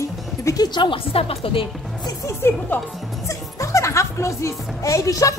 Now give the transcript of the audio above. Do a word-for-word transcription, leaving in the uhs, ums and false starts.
You begin chow assistant pastor there. See, see, see, buttocks. See, that kind of half closes. Eh, if you short.